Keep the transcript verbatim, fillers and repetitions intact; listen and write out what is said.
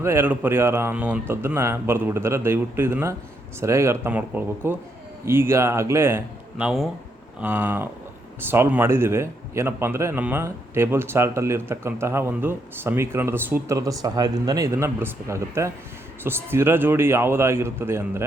ಎರಡು ಪರಿಹಾರ ಅನ್ನುವಂಥದ್ದನ್ನು ಬರೆದು ಬಿಟ್ಟಿದ್ದಾರೆ. ದಯವಿಟ್ಟು ಇದನ್ನು ಸರಿಯಾಗಿ ಅರ್ಥ ಮಾಡ್ಕೊಳ್ಬೇಕು. ಈಗ ಆಗಲೇ ನಾವು ಸಾಲ್ವ್ ಮಾಡಿದ್ದೀವಿ. ಏನಪ್ಪ ಅಂದರೆ, ನಮ್ಮ ಟೇಬಲ್ ಚಾರ್ಟಲ್ಲಿ ಇರ್ತಕ್ಕಂತಹ ಒಂದು ಸಮೀಕರಣದ ಸೂತ್ರದ ಸಹಾಯದಿಂದನೇ ಇದನ್ನು ಬಿಡಿಸ್ಬೇಕಾಗುತ್ತೆ. ಸೊ ಸ್ಥಿರ ಜೋಡಿ ಯಾವುದಾಗಿರ್ತದೆ ಅಂದರೆ.